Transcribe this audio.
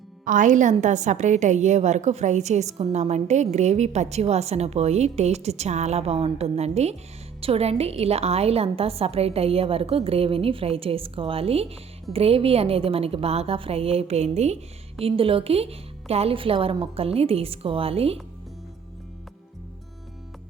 Oil అంతా separate అయ్యే వరకు ఫ్రై చేసుకున్నామంటే గ్రేవీ పచ్చి వాసన పోయి టేస్ట్ చాలా బాగుంటుందండి. చూడండి, ఇలా ఆయిల్ అంతా సపరేట్ అయ్యే వరకు గ్రేవీని ఫ్రై చేసుకోవాలి. గ్రేవీ అనేది మనకి బాగా ఫ్రై అయిపోయింది. ఇందులోకి క్యాలీఫ్లవర్ ముక్కల్ని తీసుకోవాలి.